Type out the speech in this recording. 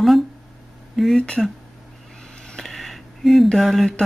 Видите? И далее.